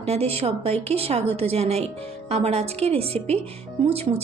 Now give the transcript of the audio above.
আপনাদের সবাইকে স্বাগত জানাই। আমার আজকের রেসিপি মুচমুচে।